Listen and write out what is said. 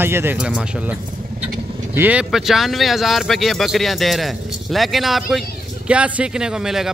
ये देख लें माशाल्लाह, ये 95,000 रुपये की ये बकरियां दे रहे हैं। लेकिन आपको क्या सीखने को मिलेगा?